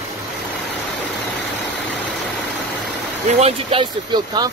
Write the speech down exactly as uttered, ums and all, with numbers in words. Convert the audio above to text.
We want you guys to feel comfortable.